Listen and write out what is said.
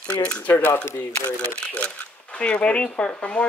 It's turned out to be very much. So you're waiting for more.